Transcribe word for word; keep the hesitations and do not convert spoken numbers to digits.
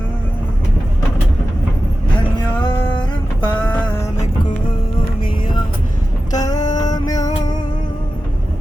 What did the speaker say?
한여름밤의 꿈이었다면.